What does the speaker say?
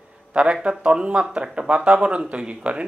তারা একটা তন্মাত্রা, একটা বাতাবরণ তৈরি করেন।